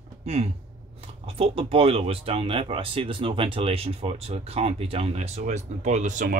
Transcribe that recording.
I thought the boiler was down there, but I see there's no ventilation for it, so it can't be down there. So where's the boiler? Somewhere.